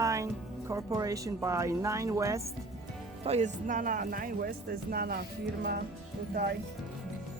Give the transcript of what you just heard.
Nine Corporation by Nine West. To jest znana, Nine West to jest znana firma tutaj.